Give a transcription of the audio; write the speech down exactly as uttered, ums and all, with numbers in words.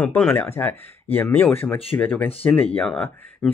蹦了两下也没有什么区别，就跟新的一样啊。你。